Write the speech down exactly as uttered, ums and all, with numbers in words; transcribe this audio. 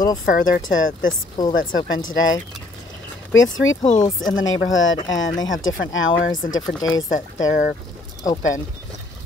A little further to this pool that's open today. We have three pools in the neighborhood, and they have different hours and different days that they're open.